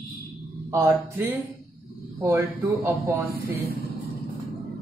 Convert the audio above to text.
और 3 whole 2 upon 3।